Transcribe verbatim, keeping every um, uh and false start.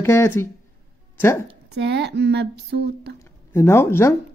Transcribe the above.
تاء. تاء مبسوطة. لأنه جمع.